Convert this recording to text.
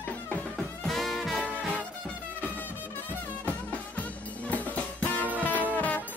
(no speech)